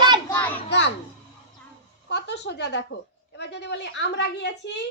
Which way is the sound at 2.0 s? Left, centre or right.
Left.